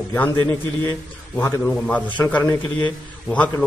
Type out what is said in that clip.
ज्ञान देने के लिए, वहाँ के लोगों को मार्गदर्शन करने के लिए, वहाँ के।